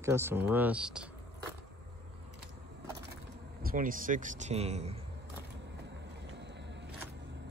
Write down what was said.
Got some rust. 2016.